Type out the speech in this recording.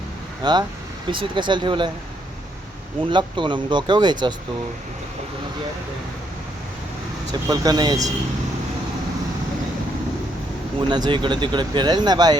हा, पिशवीत कशाला ठेवलाय? ऊन लागतो ना, मग डोक्यावर घ्यायचा असतो. चप्पल का नाही यायची? उन्हाचं इकडं तिकडे फिरायला नाही बाहेर.